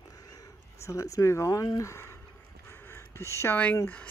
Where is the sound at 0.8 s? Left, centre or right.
Left.